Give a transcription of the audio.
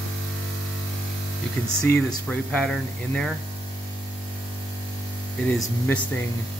You can see the spray pattern in there. It is misting.